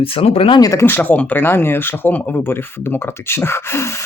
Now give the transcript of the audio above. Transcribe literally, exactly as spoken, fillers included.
Ну, принаймні таким шляхом, принаймні шляхом виборів демократичних.